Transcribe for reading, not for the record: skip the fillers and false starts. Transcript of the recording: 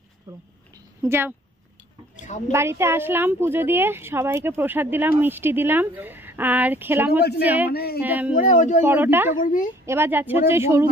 যাও। বাড়িতে আসলাম পুজো দিয়ে, সবাইকে প্রসাদ দিলাম, মিষ্টি দিলাম, আর খেলাম হচ্ছে পরোটা। এবার যাচ্ছে হচ্ছে সরু।